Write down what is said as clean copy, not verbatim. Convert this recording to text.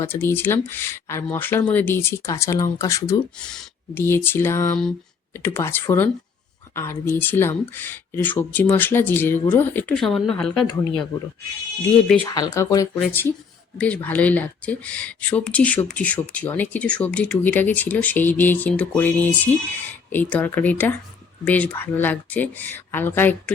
পাতা দিয়েছিলাম। আর মশলার মধ্যে দিয়েছি কাঁচা লঙ্কা শুধু দিয়েছিলাম, একটু পাঁচফোড়ন, আর দিয়েছিলাম একটু সবজি মশলা, জিরের গুঁড়ো, একটু সামান্য হালকা ধনিয়া গুঁড়ো দিয়ে বেশ হালকা করে করেছি। বেশ ভালোই লাগছে। সবজি সবজি সবজি অনেক কিছু সবজি টুকিটাকি ছিল, সেই দিয়ে কিন্তু করে নিয়েছি এই তরকারিটা। বেশ ভালো লাগছে। হালকা একটু।